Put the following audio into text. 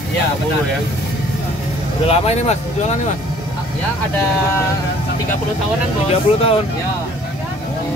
Iya, benar ya. Udah lama ini Mas, jualan nih Mas? Ya, ada 30 tahunan, Bos. 30 tahun. Ya.